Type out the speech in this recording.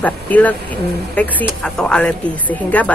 pilek, infeksi, atau alergi, sehingga